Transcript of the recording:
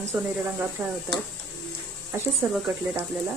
सोनेरी रंगात फ्राय होत आहेत. असे सर्व कटलेट आपल्याला.